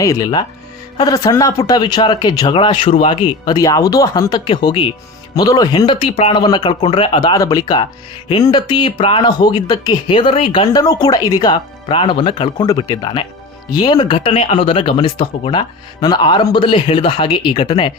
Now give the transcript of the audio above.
ಇರಲಿಲ್ಲ. ಆದರೆ ಸಣ್ಣ ಪುಟ್ಟ ವಿಚಾರಕ್ಕೆ ಜಗಳ ಶುರುವಾಗಿ ಅದು ಯಾವುದೋ ಹಂತಕ್ಕೆ ಹೋಗಿ ಮೊದಲು ಹೆಂಡತಿ ಪ್ರಾಣವನ್ನು ಕಳ್ಕೊಂಡ್ರೆ, ಅದಾದ ಬಳಿಕ ಹೆಂಡತಿ ಪ್ರಾಣ ಹೋಗಿದ್ದಕ್ಕೆ ಹೆದರಿ ಗಂಡನೂ ಕೂಡ ಇದೀಗ ಪ್ರಾಣವನ್ನು ಕಳ್ಕೊಂಡು ಬಿಟ್ಟಿದ್ದಾನೆ. ಏನು ಘಟನೆ ಅನ್ನೋದನ್ನು ಗಮನಿಸ್ತಾ ಹೋಗೋಣ. ನಾನು ಆರಂಭದಲ್ಲೇ ಹೇಳಿದ ಹಾಗೆ ಈ ಘಟನೆ.